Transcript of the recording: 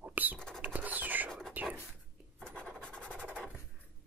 Ups, das schaut hier.